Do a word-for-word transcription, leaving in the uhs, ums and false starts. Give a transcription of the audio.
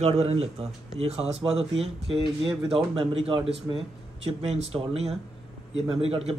Card वगैरह नहीं लगता। ये ख़ास बात होती है कि ये without memory card इसमें चिप में इंस्टॉल नहीं है, ये मेमोरी कार्ड के।